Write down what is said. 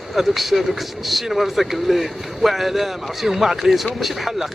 هذوك الشينوا مساكن اللي وعلام، عرفتي، هما عقليتهم ماشي بحال.